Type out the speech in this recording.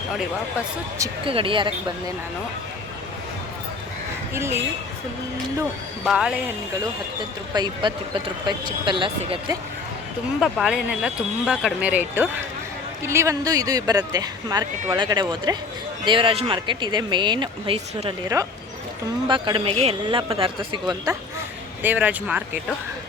ನೋಡಿ, ವಾಪಸ್ಸು ಚಿಕ್ಕ ಗಡಿಯಾರಕ್ಕೆ ಬಂದೆ ನಾನು. ಇಲ್ಲಿ ಫುಲ್ಲು ಬಾಳೆಹಣ್ಣುಗಳು 10-10 ರೂಪಾಯಿ, 20-20 ರೂಪಾಯಿ ಚಿಪ್ಪೆಲ್ಲ ಸಿಗತ್ತೆ. ತುಂಬ ಬಾಳೆಹಣ್ಣೆಲ್ಲ ತುಂಬ ಕಡಿಮೆ ರೇಟು. ಇಲ್ಲಿ ಒಂದು ಇದು ಬರುತ್ತೆ ಮಾರ್ಕೆಟ್ ಒಳಗಡೆ ಹೋದರೆ ದೇವರಾಜ್ ಮಾರ್ಕೆಟ್ ಇದೆ. ಮೇನ್ ಮೈಸೂರಲ್ಲಿರೋ ತುಂಬ ಕಡಿಮೆಗೆ ಎಲ್ಲ ಪದಾರ್ಥ ಸಿಗುವಂಥ ದೇವರಾಜ್ ಮಾರ್ಕೆಟು.